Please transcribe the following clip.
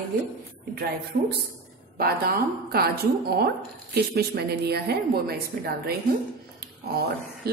Dry fruits, बादाम, काजू और किशमिश मैंने लिया है, वो मैं इसमें डाल रही हूँ। और।